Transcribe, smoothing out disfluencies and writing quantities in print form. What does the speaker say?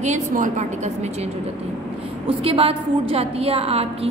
Again small particles में change हो जाती है। उसके बाद फूड जाती है आपकी।